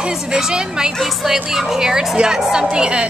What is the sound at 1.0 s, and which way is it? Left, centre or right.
A woman's voice, centre.